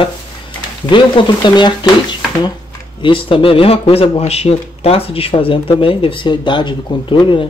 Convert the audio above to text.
Veio o controle também arcade, né? Esse também é a mesma coisa, a borrachinha tá se desfazendo também, deve ser a idade do controle, né?